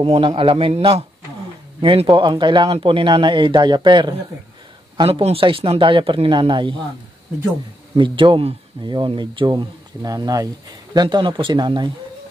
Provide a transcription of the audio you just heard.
Munang alamin, no? Ngayon po, ang kailangan po ni nanay ay diaper. Ano pong size ng diaper ni nanay? Medium. Medium. Ayun, medium. Si nanay. Ilan taon na po si nanay?